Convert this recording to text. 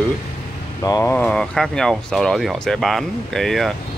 Nó khác nhau, sau đó thì họ sẽ bán cái.